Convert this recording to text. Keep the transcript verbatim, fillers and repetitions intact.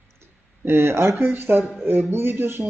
Ee, arkadaşlar e, bu video